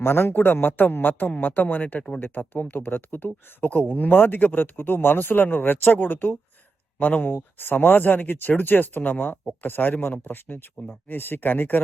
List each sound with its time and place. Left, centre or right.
0.0 s speech: left